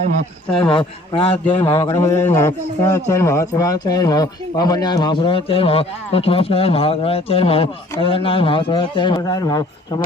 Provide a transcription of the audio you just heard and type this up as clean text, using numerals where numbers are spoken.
భవ గణాధ్యాయ భవ గణపతి భవ సర్వచైర్ భవ శివాచైర్ భవ భవన్యాయ భవ సర్వచైర్ భవ సూక్ష్మోత్సవాయ భవ సర్వచైర్ భవ కళ్యాణాయ భవ సర్వచైర్ భవ.